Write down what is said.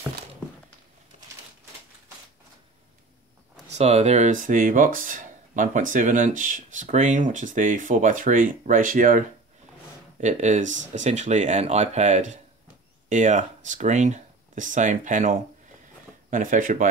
So there is the box, 9.7 inch screen, which is the 4:3 ratio. It is essentially an iPad Air screen, the same panel manufactured by